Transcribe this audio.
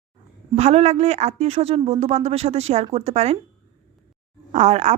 ভালো লাগলে আত্মীয় স্বজন, বন্ধুবান্ধবের সাথে শেয়ার করতে পারেন। আর।